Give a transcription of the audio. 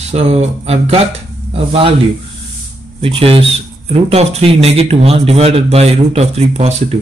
So I've got a value which is root of 3 negative 1 divided by root of 3 positive.